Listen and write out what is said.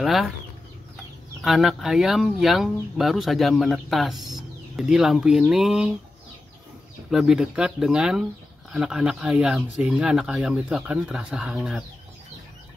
Adalah anak ayam yang baru saja menetas. Jadi lampu ini lebih dekat dengan anak-anak ayam, sehingga anak ayam itu akan terasa hangat.